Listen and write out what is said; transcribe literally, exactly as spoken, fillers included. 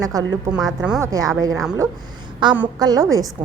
కల్లుప్పు మాత్రమే ఒక యాభై గ్రాములు ఆ ముక్కల్లో వేసుకోండి.